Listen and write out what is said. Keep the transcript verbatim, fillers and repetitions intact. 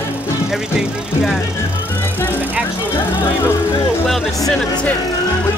Everything. Then you got the actual Cleveland Full Wellness Center tent where